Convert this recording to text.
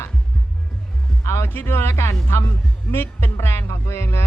เอาคิดดูแล้วกันทำมิกเป็นแบรนด์ของตัวเองเลย